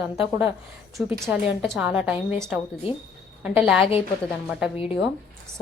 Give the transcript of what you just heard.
అంతా కూడా చూపించాలి అంటే చాలా టైం వేస్ట్ అవుతుంది, అంటే ల్యాగ్ అయిపోతుంది అనమాట వీడియో.